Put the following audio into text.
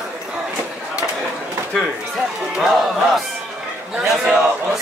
둘, 셋, 원어스! 안녕하세요.